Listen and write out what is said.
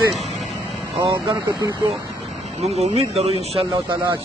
او ګڼ کتونکو، موږ امید لرو ان شاء الله تعالی.